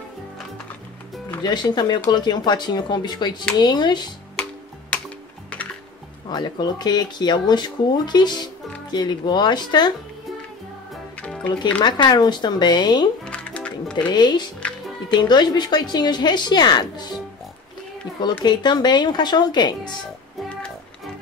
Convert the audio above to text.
O Justin também eu coloquei um potinho com biscoitinhos. Olha, coloquei aqui alguns cookies que ele gosta. Coloquei macarons também. Tem 3. E tem 2 biscoitinhos recheados. E coloquei também um cachorro quente.